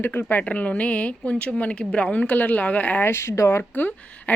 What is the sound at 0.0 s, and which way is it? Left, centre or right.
Speech, left.